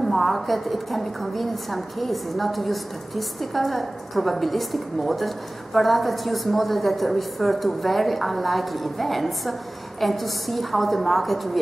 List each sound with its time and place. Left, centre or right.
0.0 s a woman's voice: centre